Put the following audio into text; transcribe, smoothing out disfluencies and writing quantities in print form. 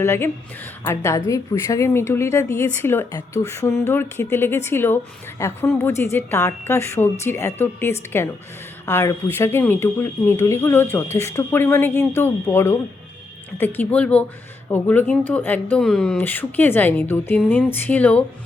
লাগে। আর দাদু এই পুঁইশাকের মিটুলিটা দিয়েছিল, এত সুন্দর খেতে লেগেছিল। এখন বুঝি যে টাটকা সবজির এত টেস্ট কেন। আর পুঁইশাকের মিটুলিগুলো যথেষ্ট পরিমাণে কিন্তু বড়, তা কী বলবো, ওগুলো কিন্তু একদম শুকিয়ে যায়নি, 2-3 দিন ছিল।